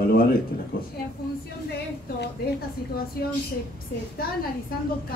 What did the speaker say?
Evaluar las cosas. En función de esto, de esta situación, se está analizando.